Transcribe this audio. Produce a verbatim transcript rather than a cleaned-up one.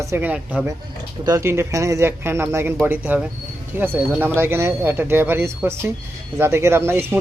আছে, এখানে একটা হবে। টোটাল তিনটে ফ্যান, এই যে এক ফ্যান আপনার এখানে বডিতে হবে, ঠিক আছে? এই জন্য আমরা এখানে একটা ড্রাইভার ইউজ করছি, যাতে করে আপনার স্মুথ।